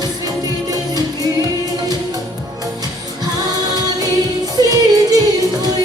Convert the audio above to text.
Світити зірки, а від слідів.